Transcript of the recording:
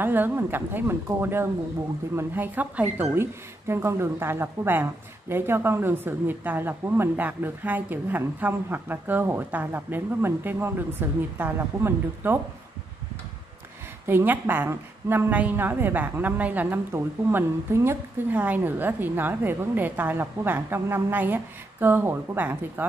Lớn, mình cảm thấy mình cô đơn buồn buồn thì mình hay khóc hay tủi trên con đường tài lộc của bạn. Để cho con đường sự nghiệp tài lộc của mình đạt được hai chữ hạnh thông, hoặc là cơ hội tài lộc đến với mình trên con đường sự nghiệp tài lộc của mình được tốt. Thì nhắc bạn, năm nay nói về bạn, năm nay là năm tuổi của mình thứ nhất, thứ hai nữa thì nói về vấn đề tài lộc của bạn trong năm nay á, cơ hội của bạn thì có.